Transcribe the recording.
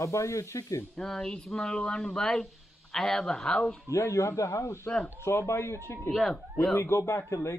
I'll buy you a chicken. Small one buy. I have a house. Yeah, you have the house. Yeah. So I'll buy you a chicken. Yeah. When we go back to Lake.